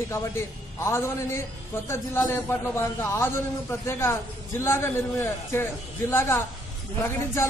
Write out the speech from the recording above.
కాబట్టి ఆదోనిని కొత్త జిల్లాల ఏర్పాటులో భాగంగా ఆదోనిని ప్రత్యేక జిల్లాగా ప్రకటించాలి.